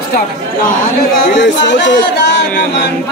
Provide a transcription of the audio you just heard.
Video.